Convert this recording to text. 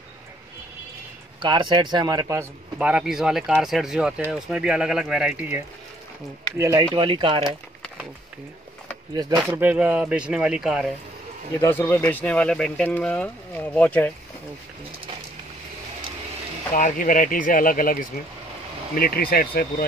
Car sets है हमारे पास, 12 piece वाले कार सेट्स जो आते हैं, उसमें भी अलग अलग वैरायटी है। ये लाइट वाली कार है। ये 10 रुपये बेचने वाली कार है। ये 10 रुपये बेचने वाले Ben 10 watch है। कार की वैरायटीज़ है अलग अलग इसमें। मिलिट्री सेट्स है पूरा।